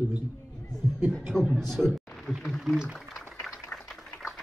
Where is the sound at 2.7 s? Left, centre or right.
Centre.